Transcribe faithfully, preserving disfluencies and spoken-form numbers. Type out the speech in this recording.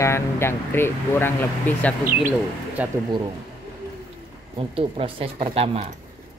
Jangkrik kurang lebih satu kilo satu burung untuk proses pertama.